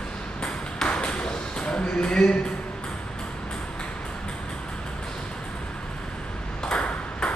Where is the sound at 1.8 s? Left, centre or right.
Left.